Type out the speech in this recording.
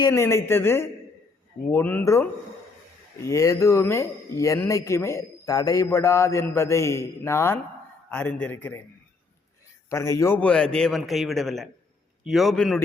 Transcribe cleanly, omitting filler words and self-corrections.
நினைத்தது ஒன்றும் எதுவுமே என்னைக்குமே தடைபடாது என்பதை நான் அறிந்திருக்கிறேன். பாருங்க, யோபு தேவன் கைவிடவில்லை. யோபினுடைய